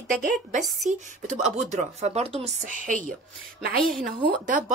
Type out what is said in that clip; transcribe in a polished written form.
دجاج بس بتبقى بودره، فبرضو مش صحية. معايا هنا اهو ده.